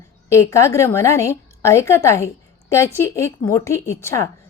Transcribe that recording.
एकाग्र मनाने ऐकत आहे. त्याची एक मोठी इच्छा.